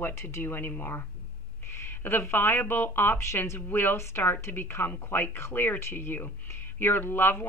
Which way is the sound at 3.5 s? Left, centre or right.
Left.